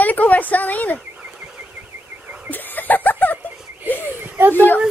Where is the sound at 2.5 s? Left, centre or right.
Left.